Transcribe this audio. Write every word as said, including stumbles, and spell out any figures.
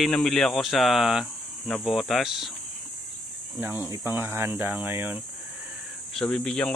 Namili ako sa Navotas ng ipanghahanda ngayon. So bibigyan ko